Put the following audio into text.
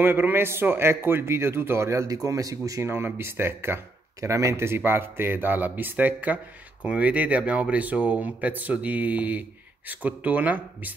Come promesso, ecco il video tutorial di come si cucina una bistecca. Chiaramente si parte dalla bistecca. Come vedete abbiamo preso un pezzo di scottona,